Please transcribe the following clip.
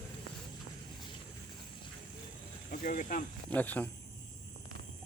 ওকে ওকে, থাম। অ্যাকশন।